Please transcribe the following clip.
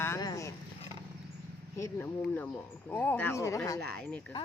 เห็ด เห็ดน่ะมุมน่ะหมอง โอ้ ตาออกหลายๆ นี่ก็